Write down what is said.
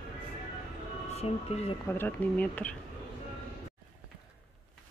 7 тысяч за квадратный метр.